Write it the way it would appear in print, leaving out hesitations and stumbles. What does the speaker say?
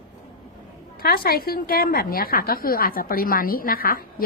ถ้าใช้ครึ่งแก้มแบบนี้ค่ะ ก็คืออาจจะปริมาณนี้นะคะ